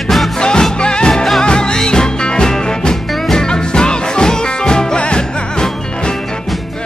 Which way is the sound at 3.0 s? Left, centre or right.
Centre.